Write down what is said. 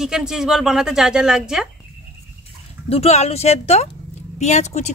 Chicken cheese ball বানাতে যা যা লাগছে: দুটো আলু সেদ্ধ, পেঁয়াজ কুচি।